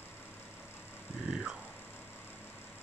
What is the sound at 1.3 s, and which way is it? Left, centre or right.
Speech, centre.